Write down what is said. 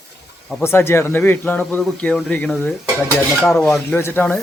അപ്പോൾ സജിയേട്ടന്റെ വീട്ടിലാണ് ഇപ്പോൾ ഇത് കുക്ക് ചെയ്തുകൊണ്ടിരിക്കുന്നത്. സജിയേട്ടന്റെ തറവാട്ടിൽ വെച്ചിട്ടാണ്.